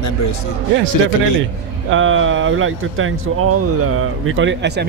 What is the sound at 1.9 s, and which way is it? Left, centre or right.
Speech, right.